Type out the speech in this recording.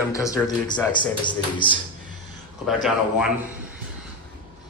Because they're the exact same as these. Go back down to 1.